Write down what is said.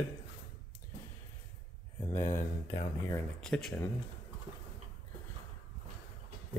And then down here in the kitchen,